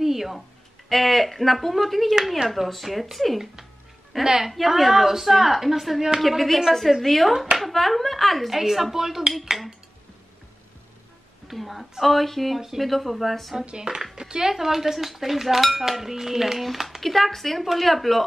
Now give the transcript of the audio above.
Δύο. Να πούμε ότι είναι για μία δόση, έτσι. Ναι. Για μία δόση. Σωστά. Είμαστε δύο. Και επειδή είμαστε δύο, θα βάλουμε άλλες δύο. Έχεις απόλυτο δίκιο. Too much. Όχι, μην το φοβάσαι. Okay. Και θα βάλω 4 κουταλιές ζάχαρη. Ναι. Κοιτάξτε, είναι πολύ απλό.